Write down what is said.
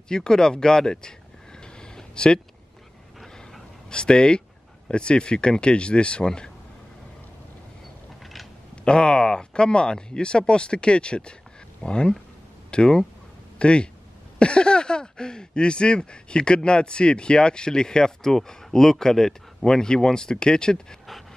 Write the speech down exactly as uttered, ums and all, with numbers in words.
You could have got it. Sit. Stay. Let's see if you can catch this one. Ah, come on. You're supposed to catch it. One, two, three. You see, he could not see it. He actually have to look at it when he wants to catch it.